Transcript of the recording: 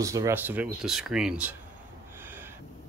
The rest of it with the screens.